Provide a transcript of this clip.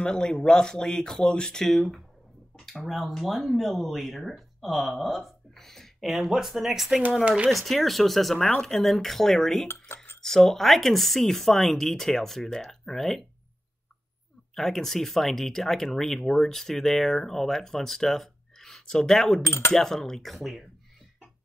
Roughly close to around 1 milliliter of, and what's the next thing on our list here? So it says amount and then clarity. So I can see fine detail through that, right? I can see fine detail. I can read words through there, all that fun stuff. So that would be definitely clear.